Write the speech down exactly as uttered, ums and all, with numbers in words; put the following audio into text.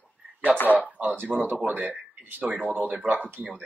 やつはあの自分のところでひどい労働でブラック企業で。